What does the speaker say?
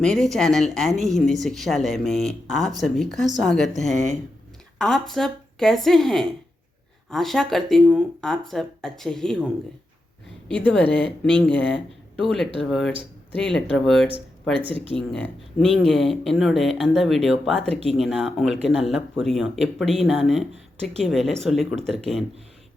मेरे channel any Hindi शिक्षालय में आप सभी का स्वागत है। आप सब कैसे हैं? आशा करती हूँ आप सब अच्छे ही होंगे। இதுவரை நீங்கள் 2 letter words, 3 letter words படிச்சிருக்கீங்க. நீங்கள் என்னோட அந்த வீடியோ பார்த்துருக்கீங்கன்னா உங்களுக்கு நல்லா புரியும் எப்படி நான் ட்ரிக்கி வேலை சொல்லி கொடுத்துருக்கேன்.